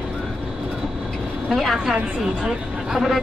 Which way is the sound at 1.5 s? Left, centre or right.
Centre.